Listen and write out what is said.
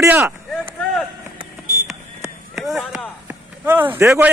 बढ़िया। देखो।